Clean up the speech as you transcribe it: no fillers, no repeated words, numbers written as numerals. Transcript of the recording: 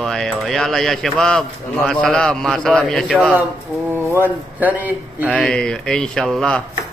أيوه، يلا يا شباب، مع السلامة، مع السلامة يا شباب. One ثاني. أيوه، ان شاء الله.